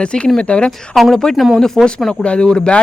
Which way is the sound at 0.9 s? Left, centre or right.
Centre.